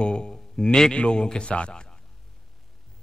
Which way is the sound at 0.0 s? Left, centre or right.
Left.